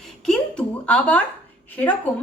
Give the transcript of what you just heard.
কিন্তু আবার সেরকম।